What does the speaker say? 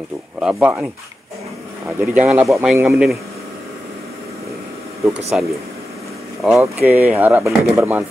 Tu rabak ni. Jadi janganlah buat main dengan benda ni. Tu kesan dia. Okey, harap benda ni bermanfaat.